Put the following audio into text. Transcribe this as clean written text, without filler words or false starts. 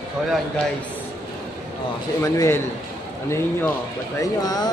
So ayan guys. Oh, si Emmanuel. Ano yun nyo? Bantayan nyo ha.